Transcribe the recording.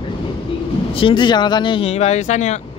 新自强3天行113年。